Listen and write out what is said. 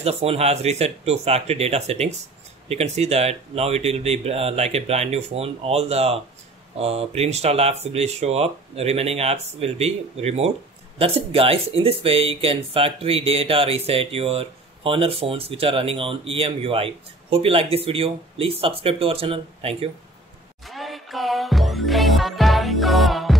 The phone has reset to factory data settings. You can see that now it will be like a brand new phone. All the pre-installed apps will show up, remaining apps will be removed. That's it guys. In this way you can factory data reset your Honor phones which are running on EMUI. Hope you like this video. Please subscribe to our channel. Thank you. Let it go, can't nobody go.